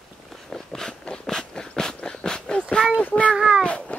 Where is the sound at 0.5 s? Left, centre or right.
Centre.